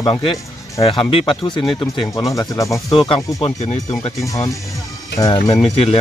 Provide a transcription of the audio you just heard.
Abangke hambi pathu si nelitum chengponlo, lasi labangso kangpupon ke nelitum kachinghon Menmichi.